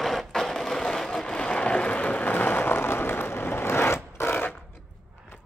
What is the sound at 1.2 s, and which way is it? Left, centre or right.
Vehicle, centre.